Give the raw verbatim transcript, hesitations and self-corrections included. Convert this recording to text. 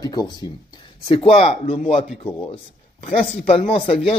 Apikorsim. C'est quoi le mot apikoros? Principalement, ça vient